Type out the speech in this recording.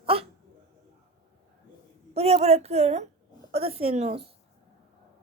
Ah. Buraya bırakıyorum. O da senin olsun.